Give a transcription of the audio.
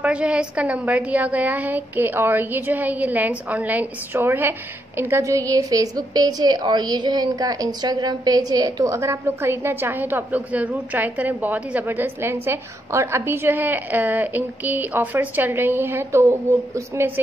पर जो है इसका नंबर दिया गया है कि, और ये जो है ये lens online store है, इनका जो ये फेसबुक पेज है और ये जो है इनका इंस्टाग्राम पेज है। तो अगर आप लोग ख़रीदना चाहें तो आप लोग ज़रूर ट्राई करें, बहुत ही ज़बरदस्त लेंस है। और अभी जो है इनकी ऑफ़र्स चल रही हैं तो वो उसमें से।